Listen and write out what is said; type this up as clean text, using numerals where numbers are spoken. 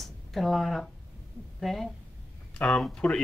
Gonna line up there. Put it.